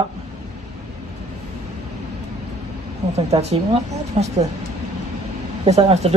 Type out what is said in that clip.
I don't think that's even, well, that must have, I guess that must have.